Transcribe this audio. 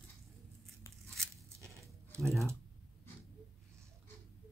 Voilà.